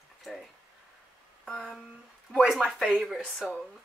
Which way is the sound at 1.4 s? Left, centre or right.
Centre.